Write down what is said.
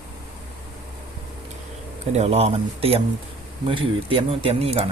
ก็เดี๋ยวรอมันเตรียมมือถือเตรียมนู่นเตรียมนี่ก่อนนะ